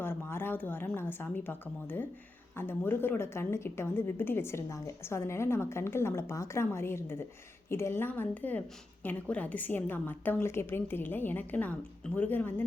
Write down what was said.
வாரம் ஆறாவது வாரம் நாங்கள் சாமி பார்க்கும்போது அந்த முருகரோட கண்ணுக்கிட்ட வந்து விபூதி வச்சுருந்தாங்க. ஸோ அதனால் நம்ம கண்கள் நம்மளை பார்க்குற மாதிரியே இருந்தது. இதெல்லாம் வந்து எனக்கு ஒரு அதிசயம் தான். மற்றவங்களுக்கு எப்படின்னு தெரியல, எனக்கு நான் முருகர் வந்து.